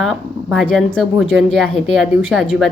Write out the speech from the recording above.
भाज्यांचं भोजन जे आहे ते या दिवशी अजिबात.